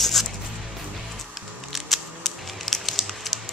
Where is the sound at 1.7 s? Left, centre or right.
Centre.